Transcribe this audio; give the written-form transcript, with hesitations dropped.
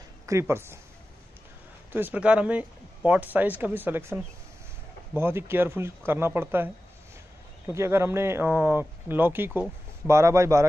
Creepers. तो इस प्रकार हमें पॉट साइज़ का भी सिलेक्शन बहुत ही केयरफुल करना पड़ता है, क्योंकि अगर हमने लौकी को 12 बाई 12।